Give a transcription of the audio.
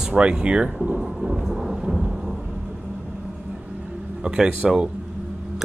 Right here. Okay, so.